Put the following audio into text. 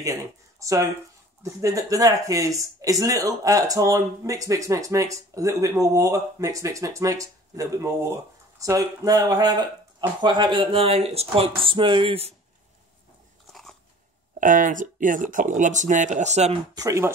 Beginning. So the knack is a little at a time, mix, mix, mix, mix, a little bit more water, mix, mix, mix, mix, a little bit more water. So now I have it, I'm quite happy with that now, it's quite smooth. And yeah, I've got a couple of lumps in there, but that's pretty much.